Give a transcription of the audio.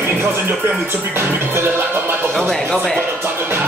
Causing your family to be Feeling like a Michael. Go back, go back.